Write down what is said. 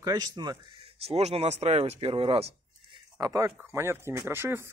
Качественно, сложно настраивать первый раз. А так, монетки микрошифт,